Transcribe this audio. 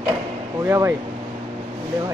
हो गया भाई, ले भाई।